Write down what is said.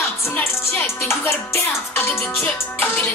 You not a check, then you gotta bounce. I get the drip, come get it.